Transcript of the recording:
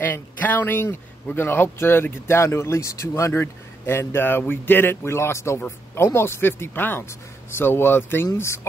And counting. We're going to hope to get down to at least 200. And we did it. We lost over almost 50 pounds. So things